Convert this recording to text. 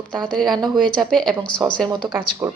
তাড়াতাড়ি রান্না হয়ে যাবে এবং সসের মতো কাজ করবে।